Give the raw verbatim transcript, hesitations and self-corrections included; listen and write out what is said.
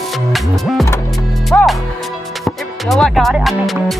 Oh, here we go. I got it. I made it.